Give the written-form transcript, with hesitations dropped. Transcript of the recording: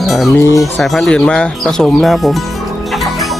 มีสายพันธุ์อื่นมาผสมนะครับผม